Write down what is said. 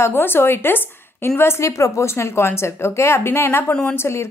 ஆகும். So it is inversely proportional concept. Okay, அப்படின்னா என்ன பண்ணுவோம்னு சொல்லியிருக்கேன்.